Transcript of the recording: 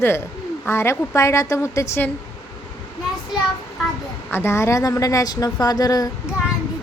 ആരാ കുപ്പായിടാത്ത മുത്തച്ഛൻ? അതാരാ നമ്മുടെ നാഷണൽ ഫാദർ?